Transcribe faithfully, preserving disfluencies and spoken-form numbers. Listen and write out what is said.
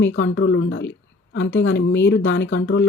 మీ control ఉండాలి. అంతేగాని మీరు దాని కంట్రోల్లో.